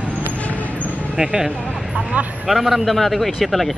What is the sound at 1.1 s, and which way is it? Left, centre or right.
Speech, centre.